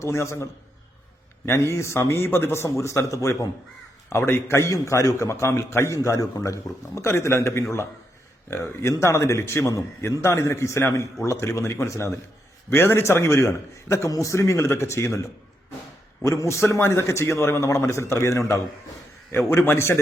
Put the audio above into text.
തോന്നിയാസങ്ങൾ. ഞാൻ ഈ സമീപ ദിവസം ഒരു സ്ഥലത്ത് പോയപ്പം അവിടെ ഈ കൈയും കാലും ഒക്കെ മക്കാമിൽ കൈയും കാലും ഒക്കെ ഉണ്ടാക്കി കൊടുക്കും. നമുക്കറിയത്തില്ല അതിന്റെ പിന്നിലുള്ള എന്താണ് അതിന്റെ ലക്ഷ്യമെന്നും എന്താണ് ഇതിനൊക്കെ ഇസ്ലാമിൽ ഉള്ള തെളിവെന്ന് എനിക്ക് മനസ്സിലാകുന്നില്ല. വേദനിച്ചിറങ്ങി വരികയാണ്. ഇതൊക്കെ മുസ്ലിമീങ്ങൾ ഇതൊക്കെ ചെയ്യുന്നല്ലോ. ഒരു മുസൽമാൻ ഇതൊക്കെ ചെയ്യുമെന്ന് പറയുമ്പോൾ നമ്മുടെ മനസ്സിൽ എത്ര വേദന ഉണ്ടാകും. ഒരു മനുഷ്യന്റെ